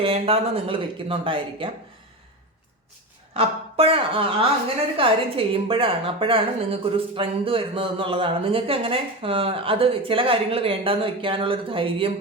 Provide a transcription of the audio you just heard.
വേണ്ടാന്ന് നിങ്ങൾ വെക്കുന്നുണ്ടായിരിക്കാം. അങ്ങനെ ഒരു കാര്യം ചെയ്യുമ്പോഴാണ്, അപ്പോഴാണ് നിങ്ങൾക്കൊരു സ്ട്രെങ്ത് വരുന്നത് എന്നുള്ളതാണ്. നിങ്ങൾക്ക് അങ്ങനെ അത് ചില കാര്യങ്ങൾ വേണ്ടാന്ന് വെക്കാനുള്ളൊരു ധൈര്യം.